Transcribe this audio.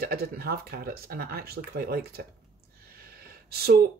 I didn't have carrots, and I actually quite liked it. So